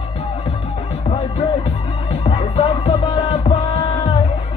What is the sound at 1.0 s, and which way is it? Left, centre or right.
Music, left.